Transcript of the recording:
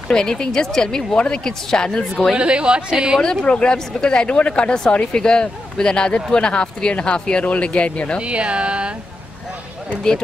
Anything, just tell me what are the kids' channels going? What are they watching? And what are the programs? Because I don't want to cut a sorry figure with another 2.5, 3.5 year old again, you know. Yeah. Then they